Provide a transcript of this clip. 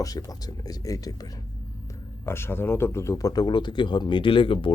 পাশে পাচ্ছেন এই টাইপের। আর সাধারণত দোপাট্টাগুলো থেকে হয় মিডিলে।